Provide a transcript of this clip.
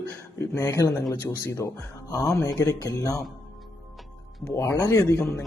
മേഖല നിങ്ങൾ ചൂസ് ചെയ്തോ, ആ മേഖലയ്ക്കെല്ലാം വളരെയധികം.